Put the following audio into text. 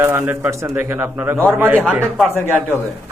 100% দেখেন আপনারা, normally 100% guarantee হবে।